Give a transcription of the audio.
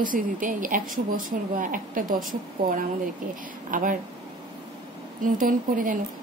পরিস্থিতিতে এই 100 বছর বা একটা দশক পর আমাদেরকে আবার নতুন করে যেন।